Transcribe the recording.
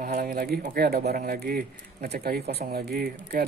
Halangi lagi, oke ada barang lagi, ngecek lagi kosong lagi, oke.